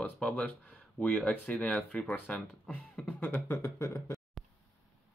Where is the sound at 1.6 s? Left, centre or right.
Centre.